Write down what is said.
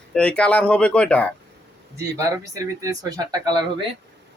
এই কালার হবে কয়টা? জি, 12 পিসের ভিতরে 6-7টা কালার হবে।